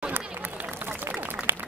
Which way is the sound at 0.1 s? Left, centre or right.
Right.